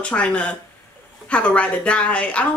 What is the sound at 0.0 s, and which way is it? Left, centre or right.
Speech, centre.